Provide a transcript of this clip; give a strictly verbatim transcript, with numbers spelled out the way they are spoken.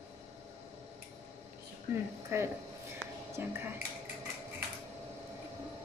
嗯，可以了，剪开。